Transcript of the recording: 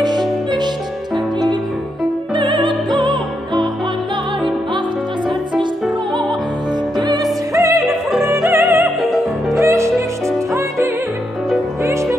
Ich nicht, Teddy, der Donner allein macht das Herz nicht froh. Geh's hin, Friede, ich nicht, Teddy, ich bin.